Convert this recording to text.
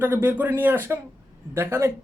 বের করে নিয়ে আসেন, দেখান।